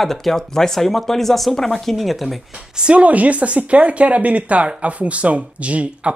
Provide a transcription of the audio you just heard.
Porque vai sair uma atualização para a maquininha também. Se o lojista sequer quer habilitar a função de